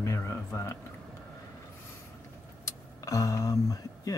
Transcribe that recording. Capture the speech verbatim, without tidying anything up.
Mirror of that. Um, yeah.